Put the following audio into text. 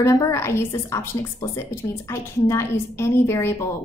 Remember, I use this option explicit, which means I cannot use any variable